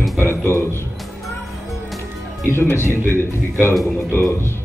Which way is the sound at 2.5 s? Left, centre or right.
Left.